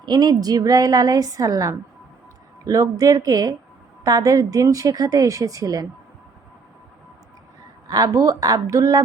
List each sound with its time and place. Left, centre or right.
0.0 s a woman's voice: right
2.8 s a woman's voice: right
7.9 s a woman's voice: right